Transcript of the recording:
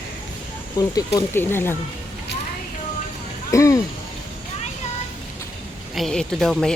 Kunti-kunti na lang. Ay, ito daw may